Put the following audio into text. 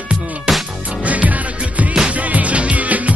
You got a good team, girl, but you need a new.